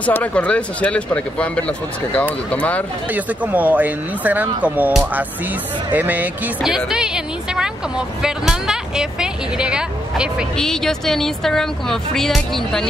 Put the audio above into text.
Ahora con redes sociales para que puedan ver las fotos que acabamos de tomar. Yo estoy como en Instagram como AsisMX. Yo estoy en Instagram como Fernanda FYF. Y yo estoy en Instagram como Frida Quintanilla.